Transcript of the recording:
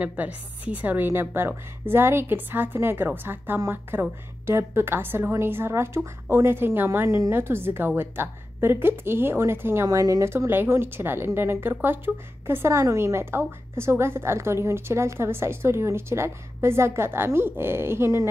ነበር ሲሰሩ የነበረው። ዛሬ ግን ሳትነግረው ሳታማክረው ደብቃ ስለሆነ የሰራችው እውነተኛ ማንነቱ ዝጋ ወጣ። በእርግጥ ይሄ እውነተኛ ማንነቱም ላይሆን ይችላል። እንደነገርኳችሁ ከስራ ነው የሚመጣው። ከሰው ጋር ተጣልቶ ሊሆን ይችላል፣ ተበሳጭቶ ሊሆን ይችላል። በዛ አጋጣሚ ይሄንን